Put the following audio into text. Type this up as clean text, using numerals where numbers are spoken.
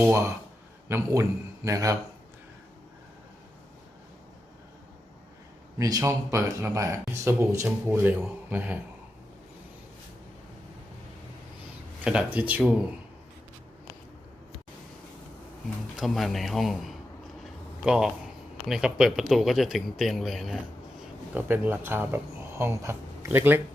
ว น้ำอุ่นนะครับ มีช่องเปิดระบายสบู่แชมพูเหลวนะฮะ กระดาษทิชชู่ เข้ามาในห้อง ก็นี่ครับเปิดประตูก็จะถึงเตียงเลยนะฮะ ก็เป็นราคาแบบห้องพักเล็กๆ